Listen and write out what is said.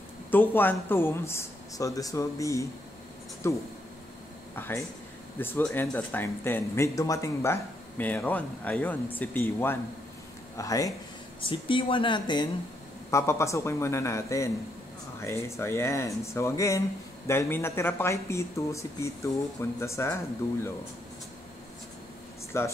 2 quantums, so this will be 2. Okay? This will end at time 10. May dumating ba? Meron. Ayun, si P1. Okay? Si P1 natin, papapasukin muna natin. Okay, so ayan. So again, dahil may natira pa kay P2, si P2 punta sa dulo. Slash.